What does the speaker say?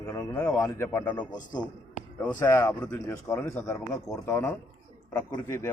అనుగుణంగా వాణిజ్య పంటల్లోకి వస్తూ వ్యవసాయ అభివృద్ధిని చేసుకోవాలని సందర్భంగా కోరుతా ఉన్నాను. ప్రకృతి.